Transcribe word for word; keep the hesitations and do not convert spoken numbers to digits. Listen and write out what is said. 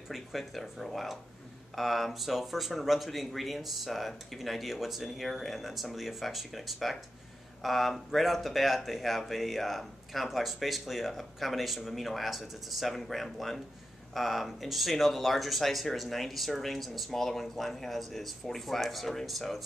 Pretty quick there for a while. Um, so first we're gonna run through the ingredients, uh, give you an idea of what's in here, and then some of the effects you can expect. Um, right out the bat, they have a um, complex, basically a, a combination of amino acids. It's a seven gram blend. Um, and just so you know, the larger size here is ninety servings, and the smaller one Glenn has is forty-five, forty-five. servings, so it's